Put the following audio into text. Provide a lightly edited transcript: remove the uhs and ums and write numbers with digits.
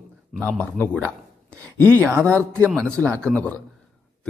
നാം മറന്നുകൂടാ. ഈ യാഥാർത്ഥ്യം മനസ്സിലാക്കുന്നവർ.